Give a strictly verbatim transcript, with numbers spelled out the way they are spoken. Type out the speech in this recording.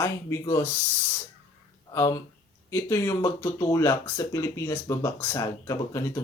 Because um, ito yung magtutulak sa Pilipinas babagsak kapag ganito.